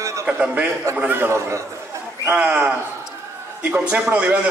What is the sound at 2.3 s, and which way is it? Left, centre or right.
A man's voice, centre.